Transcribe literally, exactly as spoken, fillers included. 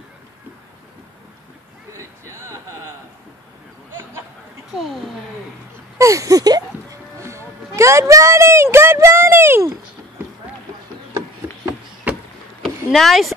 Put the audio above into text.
Good running, good running. Nice.